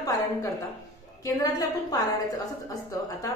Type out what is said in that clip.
पारायण करता, केंद्रातल्या पण पारायणाचं असंच असतं. आता.